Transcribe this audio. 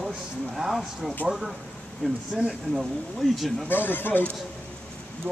In the House, Phil Berger in the Senate, and a legion of other folks. You